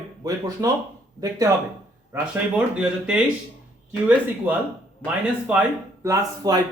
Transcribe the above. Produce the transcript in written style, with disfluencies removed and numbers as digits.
বইয়ের প্রশ্ন দেখতে হবে। Rajshahi board 2023, QS equal -5 +5।